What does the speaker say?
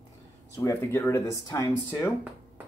So we have to get rid of this times 2.